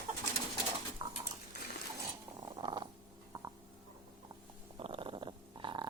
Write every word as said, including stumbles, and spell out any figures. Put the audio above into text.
(no speech)